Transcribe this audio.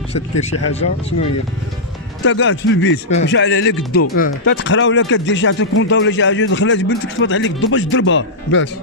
باش دير شي حاجة، شنو هي؟ انت قاعد في البيت وشاعل عليك الضوء، تتقرا ولا كدير شي حاجة كونطا ولا شي حاجة، دخلات بنتك تفوت عليك الضوء باش تضربها. باش.